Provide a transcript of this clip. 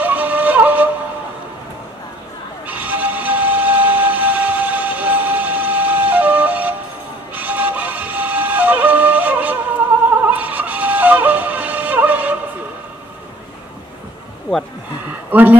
ဢွတ်ႇ။ ဢွတ်ႇ။